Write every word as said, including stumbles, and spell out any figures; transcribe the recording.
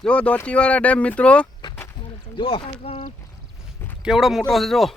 જો દાંતીવાડા ડેમ મિત્રો, જો કેવડો મોટો છે જો.